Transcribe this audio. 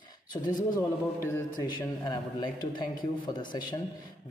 So this was all about today's session, and I would like to thank you for the session.